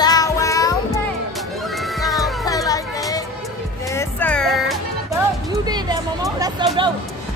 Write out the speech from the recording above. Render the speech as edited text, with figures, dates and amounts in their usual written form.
Wow. I don't play like that. Yes, sir. You did that, Mama. That's so dope.